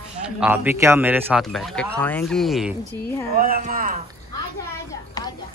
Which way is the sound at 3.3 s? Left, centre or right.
Right.